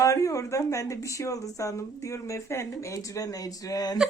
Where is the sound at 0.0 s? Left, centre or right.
Left.